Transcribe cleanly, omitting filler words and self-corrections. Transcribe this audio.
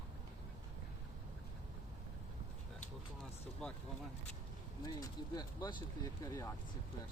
Так, от у нас собака, вона в неї іде, бачите, яка реакція перша?